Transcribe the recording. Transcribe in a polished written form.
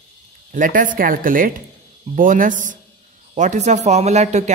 Let us calculate bonus. What is the formula to